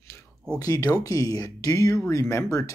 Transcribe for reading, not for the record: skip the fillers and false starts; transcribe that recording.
Okie dokie. Do you remember